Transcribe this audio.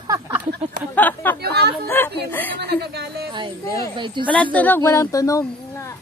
Yung aso ni Kim, hindi naman nagagalit. Ay, hindi. Walang tunog, walang tunog.